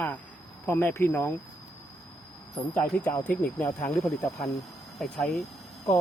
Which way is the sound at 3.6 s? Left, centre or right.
Left.